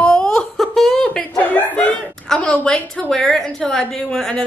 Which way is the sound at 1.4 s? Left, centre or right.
Centre.